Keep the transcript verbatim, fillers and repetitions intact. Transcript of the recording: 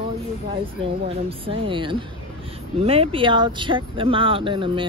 You guys know what I'm saying. Maybe I'll check them out in a minute.